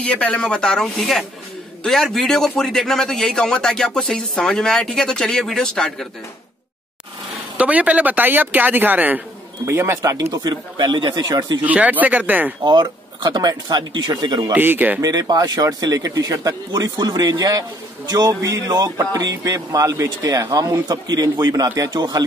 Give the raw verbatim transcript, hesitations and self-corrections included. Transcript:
ये पहले मैं बता रहा हूँ, ठीक है। तो यार वीडियो को पूरी देखना, मैं तो यही कहूंगा ताकि आपको सही से समझ में आए, ठीक है। तो चलिए वीडियो स्टार्ट करते हैं। तो भैया पहले बताइए आप क्या दिखा रहे हैं? भैया मैं स्टार्टिंग तो फिर पहले जैसे शर्ट से शुरू शर्ट से करते हैं और खत्म सारी टी शर्ट से करूंगा, ठीक है। मेरे पास शर्ट से लेकर टी शर्ट तक पूरी फुल रेंज है। जो भी लोग पटरी पे माल बेचते हैं हम उन सब की रेंज वही बनाते हैं। जो हल्की।